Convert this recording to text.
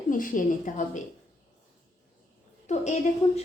মিশিয়ে নিতে হবে। তো এই দেখুন।